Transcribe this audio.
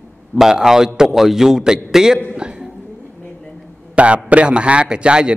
បើឲ្យទុកឲ្យយូរតិចទៀត តាព្រះមហាកច្ចាយ